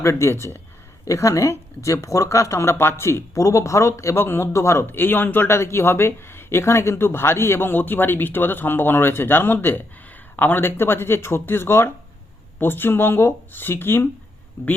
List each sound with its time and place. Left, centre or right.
0.0 s speech: left
4.9 s speech: left